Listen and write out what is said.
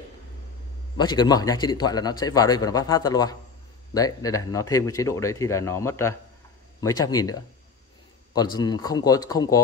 Bác chỉ cần mở nhạc trên điện thoại là nó sẽ vào đây và nó phát ra loa. Đấy, đây là nó thêm cái chế độ đấy thì là nó mất mấy trăm nghìn nữa. Còn không có.